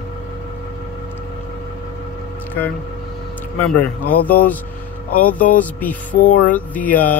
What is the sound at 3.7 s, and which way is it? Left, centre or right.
Speech, centre.